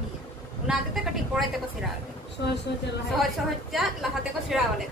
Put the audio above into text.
ᱚᱱᱟ ᱦᱚᱛᱮᱡ ᱛᱮ ᱠᱟᱹᱴᱤᱡ ᱯᱚᱨᱮ ᱛᱮᱠᱚ ᱥᱮᱬᱟ ᱟᱞᱮ᱾ ᱥᱚᱦᱚᱡ ᱥᱚᱦᱚᱡ ᱞᱟᱦᱟ ᱥᱚᱦᱚᱡ ᱥᱚᱦᱚᱡᱟᱜ ᱞᱟᱦᱟ ᱛᱮᱠᱚ ᱥᱮᱬᱟ ᱟᱞᱮ᱾